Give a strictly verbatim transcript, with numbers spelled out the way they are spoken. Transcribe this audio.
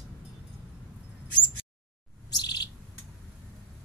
(no speech)